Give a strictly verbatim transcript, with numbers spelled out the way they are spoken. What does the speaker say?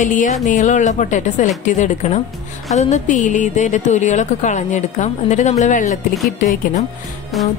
വലിയ നീളമുള്ള potato select ചെയ്തെടുക്കണം. അതൊന്ന് പീൽ ചെയ്ത് അതിന്റെ തൊലികളൊക്കെ കളഞ്ഞെടുക്കാം. എന്നിട്ട് നമ്മൾ വെള്ളത്തിലേക്ക് ഇട്ട് വെക്കണം.